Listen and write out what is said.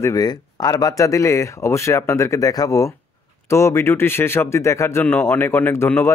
দেবে। আর বাচ্চা দিলে অবশ্যই আপনাদেরকে দেখাবো। তো ভিডিওটি শেষ অবধি দেখার জন্য অনেক অনেক ধন্যবাদ।